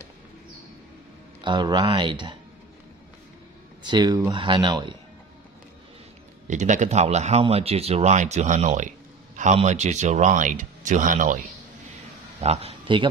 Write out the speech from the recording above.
A ride to Hanoi? Vậy chúng ta kết hợp là how much is a ride to Hanoi? How much is a ride to Hanoi? Đó, thì các